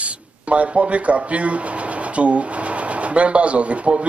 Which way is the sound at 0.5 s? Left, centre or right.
Right.